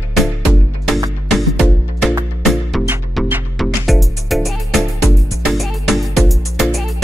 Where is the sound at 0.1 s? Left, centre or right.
Centre.